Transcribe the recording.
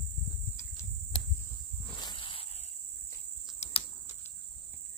(no speech)